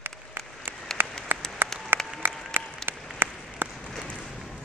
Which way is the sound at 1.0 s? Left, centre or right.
Right.